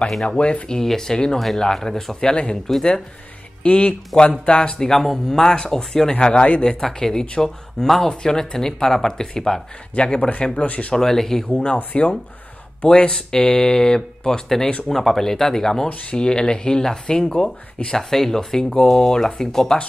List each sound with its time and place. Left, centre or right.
0.1 s speech: centre
0.4 s speech: left
0.7 s speech: centre
2.1 s speech: centre
3.6 s speech: left
11.0 s speech: centre
11.4 s speech: centre